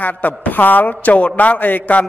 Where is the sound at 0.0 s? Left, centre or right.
Left.